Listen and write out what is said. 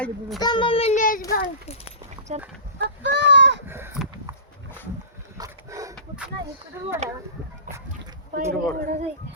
थांबा, मी लेस घालतो. पप्पा. नाही, इकडं वडा. पायऱ्या.